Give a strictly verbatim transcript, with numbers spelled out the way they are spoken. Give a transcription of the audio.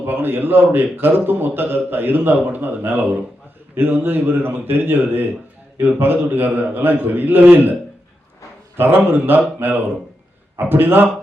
பார்க்கணும். எல்லாருடைய கருத்தும் ஒத்த கருத்தாக இருந்தால் மட்டும்தான் அது மேலே வரும். இது வந்து இவர் நமக்கு தெரிஞ்சவர், இவர் பக்கத்து வீட்டுக்காரர், அதெல்லாம் இப்போ இல்லவே இல்லை. தரம் இருந்தால் மேலே வரும். அப்படிதான்.